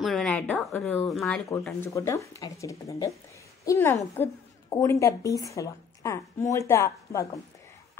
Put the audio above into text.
മുഴുവനായിട്ട് ഒരു 4 coat 5 coat അടിച്ചെടുക്കുന്നുണ്ട്. ഇനി നമുക്ക് കൂടിന്റെ ബേസ് ഉണ്ടല്ലോ, മുകളിലത്തെ ആ ഭാഗം.